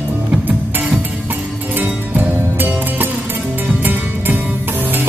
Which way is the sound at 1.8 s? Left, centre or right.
Right.